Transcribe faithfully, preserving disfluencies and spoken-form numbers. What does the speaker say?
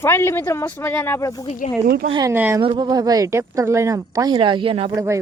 Finally મિત્રો, મસ્ત મજાના આપણે પૂકી ગયા છે રૂલ પાસે ને મારા પપ્પા ભાઈ ટ્રેક્ટર લઈને આમ પાહી રહ્યા છે ને આપણે ભાઈ.